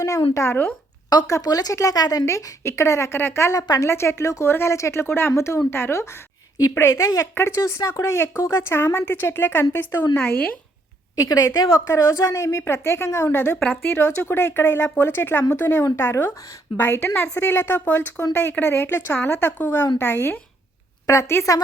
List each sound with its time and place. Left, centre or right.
0.0 s a woman's voice: left
1.1 s speech: left
2.6 s a woman's voice: left
3.2 s speech: left
7.0 s speech: left
7.3 s a woman's voice: left
11.1 s a woman's voice: left
13.8 s a woman's voice: left
15.8 s speech: left
16.3 s a woman's voice: left
16.7 s a woman's voice: left
21.1 s speech: left